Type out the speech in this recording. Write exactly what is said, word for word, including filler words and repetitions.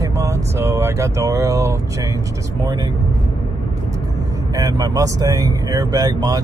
Came on, so I got the oil changed this morning, and my Mustang airbag module.